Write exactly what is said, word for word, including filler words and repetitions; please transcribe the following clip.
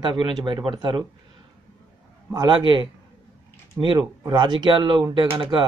Of view నుంచి బయటపడతారు. అలాగే మీరు రాజకీయాల్లో ఉంటే కనుక.